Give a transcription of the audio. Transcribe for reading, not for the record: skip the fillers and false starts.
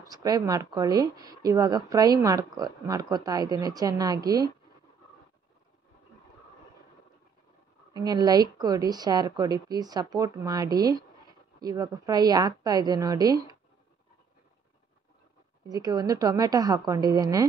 Subscribe ಮಾಡ್ಕೊಳ್ಳಿ. ಇವಾಗ fry ಮಾಡ್ಕೋತಾ ಇದ್ದೇನೆ ಚೆನ್ನಾಗಿ. ಹಾಗೆ ಲೈಕ್ ಕೊಡಿ, ಶೇರ್ ಕೊಡಿ, ಪ್ಲೀಸ್ ಸಪೋರ್ಟ್ ಮಾಡಿ. ಇವಾಗ ಫ್ರೈ ಆಗ್ತಾ ಇದೆ ನೋಡಿ. ಇದಕ್ಕೆ ಒಂದು ಟೊಮೆಟೊ ಹಾಕ್ಕೊಂಡಿದ್ದೇನೆ.